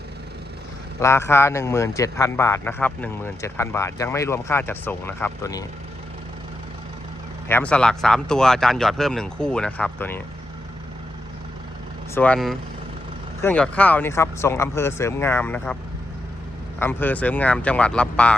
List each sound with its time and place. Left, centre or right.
0.9 s a man's voice: centre
7.4 s speech: centre
12.1 s a man's voice: centre
16.8 s speech: centre